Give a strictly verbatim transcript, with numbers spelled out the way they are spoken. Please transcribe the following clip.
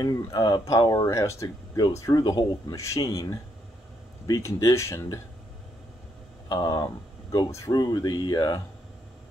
Uh, power has to go through the whole machine, be conditioned, um, go through the uh,